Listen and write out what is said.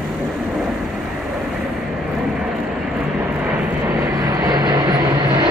(no speech)